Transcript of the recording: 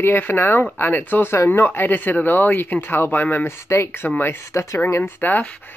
Video for now, and it's also not edited at all. You can tell by my mistakes and my stuttering and stuff.